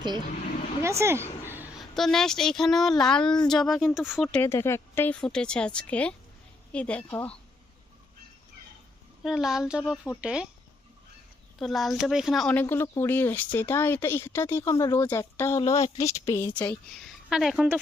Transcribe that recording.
ঠিক আছে। তো নেক্সট এখানেও লাল জবা কিন্তু ফুটে, দেখো একটাই ফুটেছে আজকে। এই দেখো এখানে লাল জবা ফুটে। তো লাল জবা এখানে অনেকগুলো কুড়ি এসছে। এটা এটা এটা থেকে আমরা রোজ একটা হলেও অ্যাটলিস্ট পেয়ে যাই। আর এখন তো।